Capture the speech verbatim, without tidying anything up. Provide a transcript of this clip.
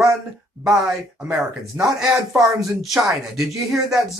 Run by Americans, not ad farms in China. Did you hear that?